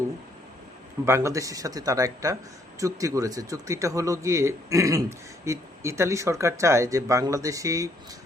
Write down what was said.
বাংলাদেশের সাথে তারা একটা চুক্তি করেছে। চুক্তিটা হলো গিয়ে ইতালি সরকার চায় যে বাংলাদেশি